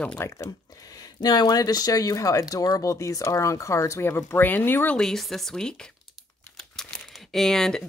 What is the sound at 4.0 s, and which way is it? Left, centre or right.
Speech, left.